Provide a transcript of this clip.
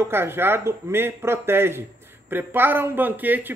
Cajado me protege. Prepara um banquete.